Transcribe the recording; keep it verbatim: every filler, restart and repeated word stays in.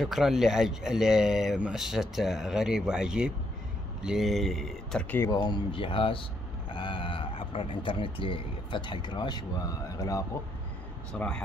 شكرا لعج... لمؤسسة غريب وعجيب لتركيبهم جهاز عبر الإنترنت لفتح الجراج وإغلاقه. صراحة.